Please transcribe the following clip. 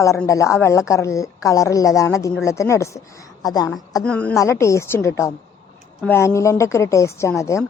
കളറുണ്ടല്ലോ, ആ വെള്ള കളറുള്ളതാണ് ഇതിന്റെ ഉള്ളിലത്തെ നട്സ്. അതാണ്, അത് നല്ല ടേസ്റ്റ് ഉണ്ട് കേട്ടോ. വാനിലന്റെ ഒക്കെ ഒരു ടേസ്റ്റാണത്.